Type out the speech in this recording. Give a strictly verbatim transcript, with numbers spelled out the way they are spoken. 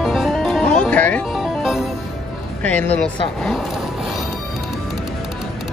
Oh, okay. Paying a little something.